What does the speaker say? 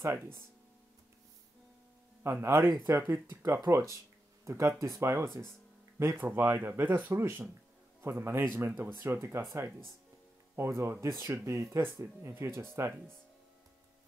Ascites. An early therapeutic approach to gut dysbiosis may provide a better solution for the management of cirrhotic ascites, although this should be tested in future studies.